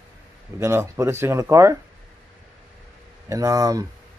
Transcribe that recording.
We're gonna put this thing on the car and